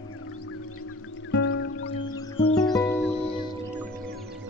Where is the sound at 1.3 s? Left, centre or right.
Left.